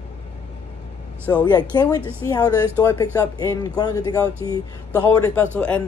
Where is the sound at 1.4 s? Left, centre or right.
Centre.